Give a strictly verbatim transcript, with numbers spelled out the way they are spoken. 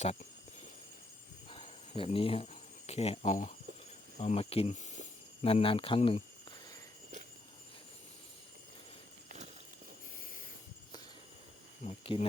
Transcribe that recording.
สัตว์ แบบนี้ฮะแค่เอา เอามากิน นานๆครั้งหนึ่ง มากิน